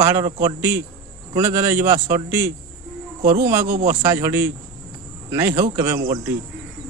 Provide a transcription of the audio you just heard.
ପାହାଡ଼ର କଡ୍ଡି, ଟୁଣେ ଦେଲେ ଯିବା ସଡ୍ଡି, କରବୁ ମାଗୋ ବର୍ଷା ଝଡ଼ି, ନାଇଁ ହେଉ କେବେ ମଡି।